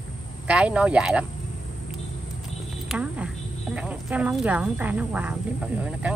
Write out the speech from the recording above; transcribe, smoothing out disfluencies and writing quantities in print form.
Cái nó dài lắm. Cắn à. Cái móng giòn tay nó quào chứ. Trời ơi, nó cắn.